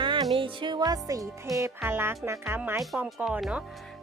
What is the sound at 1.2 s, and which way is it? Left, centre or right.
Speech, right.